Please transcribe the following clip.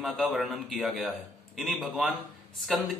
का वर्णन किया गया है। इन्हीं भगवान स्कंद।